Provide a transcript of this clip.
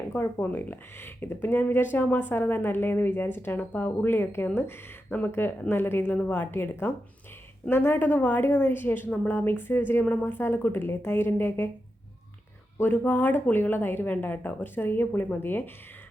കുഴപ്പമൊന്നുമില്ല. ഇതിപ്പോൾ ഞാൻ വിചാരിച്ചു ആ മസാല തന്നെ അല്ലേ എന്ന് വിചാരിച്ചിട്ടാണ്. അപ്പോൾ ആ ഉള്ളിയൊക്കെ ഒന്ന് നമുക്ക് നല്ല രീതിയിലൊന്ന് വാട്ടിയെടുക്കാം. നന്നായിട്ടൊന്ന് വാടി വന്നതിന് ശേഷം നമ്മൾ ആ മിക്സ് ചെയ്ത് വെച്ചിട്ട് നമ്മുടെ മസാലക്കൂട്ടില്ലേ, തൈരിന്റെയൊക്കെ, ഒരുപാട് പുളിയുള്ള തൈര് വേണ്ട കേട്ടോ, ഒരു ചെറിയ പുളി മതിയേ.